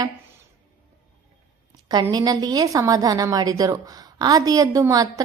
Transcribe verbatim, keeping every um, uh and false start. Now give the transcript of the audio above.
ಕಣ್ಣಿನಲ್ಲಿಯೇ ಸಮಾಧಾನ ಮಾಡಿದರು. ಆದಿಯದ್ದು ಮಾತ್ರ.